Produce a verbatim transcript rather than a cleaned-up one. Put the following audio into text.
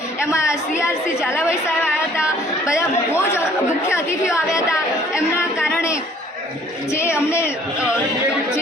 એમાં સીઆરસી ઝાલાભાઈ સાહેબ આવ્યા હતા, બધા બહુ જ મુખ્ય અતિથિઓ આવ્યા હતા. એમના કારણે જે અમને અ, જે.